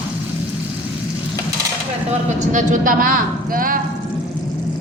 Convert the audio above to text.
ఎంతవరకు వచ్చిందో చూద్దామా?